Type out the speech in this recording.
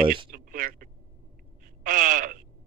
Some clarification.